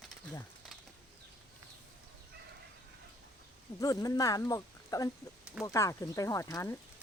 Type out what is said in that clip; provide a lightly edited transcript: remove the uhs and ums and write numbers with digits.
จ้ะ รุ่นมันมา มันบ่กล้าขึ้นไปฮอดหั้น